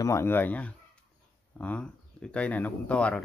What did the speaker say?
Mọi người nhá. Đó, cái cây này nó cũng to rồi.